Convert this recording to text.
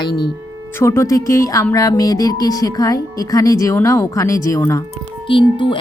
ছোট থেকেই আমরা মেয়েদেরকে শেখাই এখানে যেও না, ওখানে যেও না, কিন্তু।